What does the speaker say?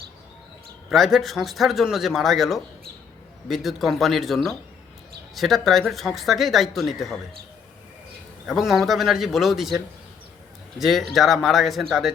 Private সংস্থার জন্য যে মারা গেল বিদ্যুৎ কোম্পানির জন্য, সেটা প্রাইভেট সংস্থাকেই দায়িত্ব নিতে হবে। এবং মমতা ব্যানার্জি বলেও দিয়েছেন যে যারা মারা গেছেন তাদের।